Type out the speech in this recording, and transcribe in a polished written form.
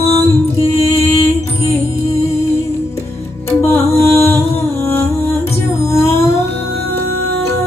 কে।